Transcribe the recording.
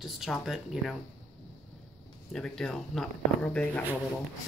Just chop it, you know, no big deal. Not real big, not real little.